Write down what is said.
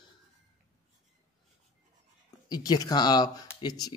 یہِ کِتھ کٔنۍ آو؟ ییٚتہِ چھِ۔